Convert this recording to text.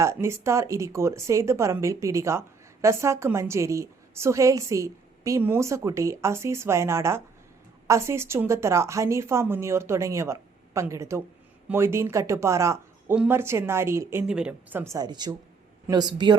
Nisthar Irikkur, Syed Parambil Peedika, Razak Manjeri, Suhail C, P Moosakutty, Azeez Wayanad, Azeez Chungathara, Haneefa Munniyur തുടങ്ങിയവർ പങ്കെടുത്തു. മൊയ്തീൻ കട്ടുപ്പാറ, ഉമ്മർ ചെന്നാരിയിൽ എന്നിവരും സംസാരിച്ചു. News bureau.